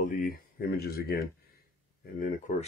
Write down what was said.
The images again. And then of course